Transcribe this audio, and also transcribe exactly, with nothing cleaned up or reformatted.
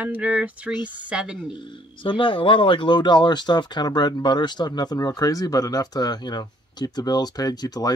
Under three seventy. So not a lot of like low dollar stuff, kind of bread and butter stuff, nothing real crazy, but enough to, you know, keep the bills paid, keep the lights.